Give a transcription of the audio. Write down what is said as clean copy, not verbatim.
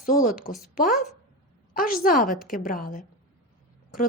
Солодко спав, аж завидки брали.